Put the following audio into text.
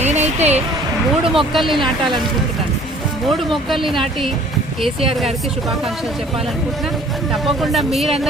నేనైతే 3 మొక్కల్ని నాటాలనుకుంటున్నాను. 3 మొక్కల్ని నాటి కేసీఆర్ గారికి శుభాకాంక్షలు చెప్పాలనుకుంటున్నా. తప్పకుండా మీరందరూ.